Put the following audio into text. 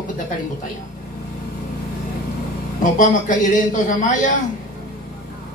Pedtatalimbutaya. Upama ka ilen tanu sa maya,